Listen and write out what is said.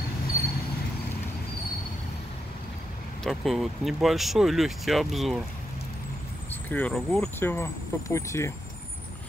Такой вот небольшой легкий обзор сквера Гуртьева по пути.